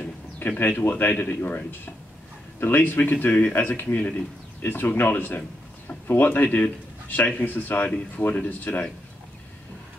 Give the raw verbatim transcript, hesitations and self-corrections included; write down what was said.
Compared to what they did at your age. The least we could do as a community is to acknowledge them for what they did, shaping society for what it is today.